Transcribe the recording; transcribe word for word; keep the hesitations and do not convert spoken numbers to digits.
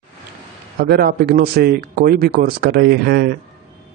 अगर आप इग्नू से कोई भी कोर्स कर रहे हैं।